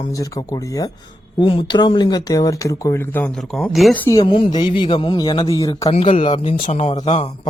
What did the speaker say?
அமைஞ்சிருக்கக்கூடிய முத்துராமலிங்க தேவர் திருக்கோவிலுக்கு தான் வந்திருக்கோம். தேசியமும் தெய்வீகமும் எனது இரு கண்கள் அப்படின்னு சொன்னவர் தான்.